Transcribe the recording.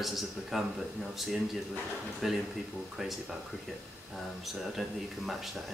Have become, but obviously India with a billion people crazy about cricket, so I don't think you can match that.